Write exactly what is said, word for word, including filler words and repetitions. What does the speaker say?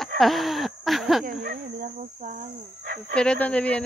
No es que mire, mira rosado. Pero es donde viene.